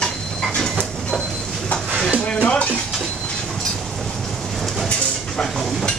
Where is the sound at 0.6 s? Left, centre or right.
Centre.